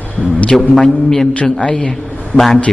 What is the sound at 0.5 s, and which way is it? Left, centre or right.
Speech, centre.